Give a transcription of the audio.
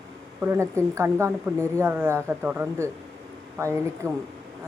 புலனத்தின் கண்காணிப்பு நெறியாளராக தொடர்ந்து பயணிக்கும்.